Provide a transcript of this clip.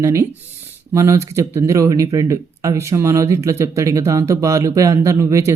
మనోజ్కి చెప్తుంది రోహిణి ఫ్రెండ్. ఆ విషయం మనోజ్ ఇంట్లో చెప్తాడు. ఇంకా దాంతో బాలుపై అందరు నువ్వే.